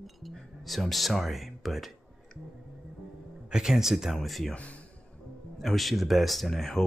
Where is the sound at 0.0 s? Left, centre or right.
Centre.